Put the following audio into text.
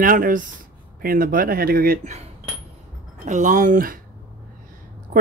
Out, it was a pain in the butt. I had to go get a long